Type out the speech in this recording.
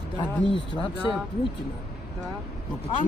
Да, администрация Путина. Да. Но почему?